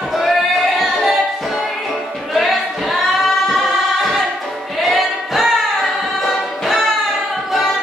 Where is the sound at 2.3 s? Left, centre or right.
Centre.